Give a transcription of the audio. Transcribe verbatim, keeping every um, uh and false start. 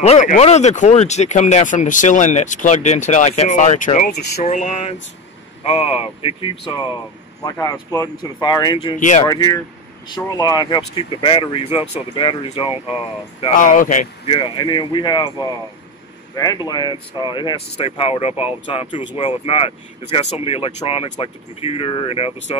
What, what are the cords that come down from the ceiling that's plugged into like that So fire truck? Those are shore lines. Uh, it keeps, uh, like how it's plugged into the fire engine Yeah. right here. The shoreline helps keep the batteries up so the batteries don't uh, die down. Oh, okay. Yeah, and then we have uh, the ambulance. Uh, it has to stay powered up all the time too as well. If not, it's got so many electronics like the computer and other stuff.